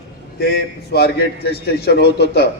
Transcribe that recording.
ते स्वारगेटचे स्टेशन होत होतं.